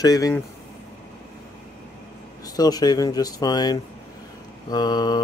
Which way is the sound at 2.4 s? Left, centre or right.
Centre.